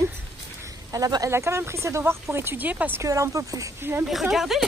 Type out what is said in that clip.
Elle a quand même pris ses devoirs pour étudier parce qu'elle en peut plus. Mais regardez.